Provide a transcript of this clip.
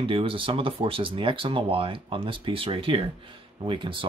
Do is a sum of the forces in the x and the y on this piece right here, and we can solve.